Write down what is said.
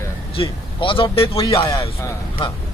Ji, cause of death वही आया है उसमें। हाँ।